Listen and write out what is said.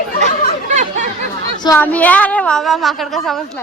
स्वामी, अरे बाबा, माकड कसा बसलाय.